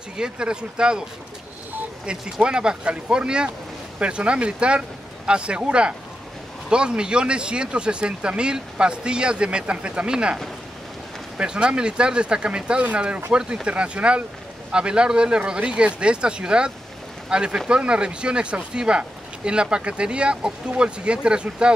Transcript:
Siguiente resultado. En Tijuana, Baja California, personal militar asegura 2.160.000 pastillas de metanfetamina. Personal militar destacamentado en el Aeropuerto Internacional Abelardo L. Rodríguez de esta ciudad, al efectuar una revisión exhaustiva en la paquetería, obtuvo el siguiente resultado.